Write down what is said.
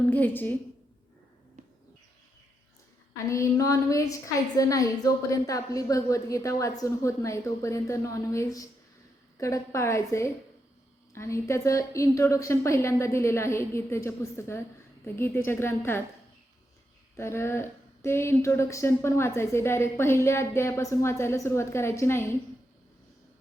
घ्यायची. आणि नॉनव्हेज खायचं नाही जोपर्यंत आपली भगवद्गीता वाचून होत नाही तोपर्यंत नॉनव्हेज कडक पाळायचं आहे. आणि त्याचं इंट्रोडक्शन पहिल्यांदा दिलेलं आहे गीतेच्या पुस्तकात, तर गीतेच्या ग्रंथात, तर ते इंट्रोडक्शन पण वाचायचे. डायरेक्ट पहिल्या अध्यायापासून वाचायला सुरुवात करायची नाही.